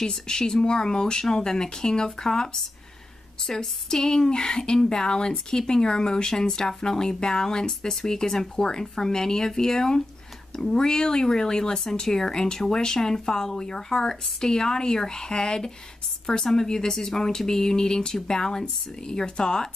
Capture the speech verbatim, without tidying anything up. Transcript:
She's, she's more emotional than the King of Cups. So staying in balance, keeping your emotions definitely balanced this week is important for many of you. Really, really listen to your intuition, follow your heart, stay out of your head. For some of you, this is going to be you needing to balance your thoughts.